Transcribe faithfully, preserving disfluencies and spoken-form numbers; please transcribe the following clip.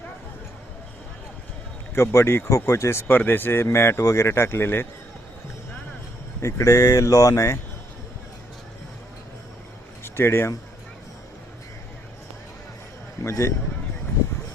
कबड्डी, खो खोचे स्पर्धेचे मॅट वगैरे टाकलेले आहेत. इकडे लॉन आहे, स्टेडियम म्हणजे.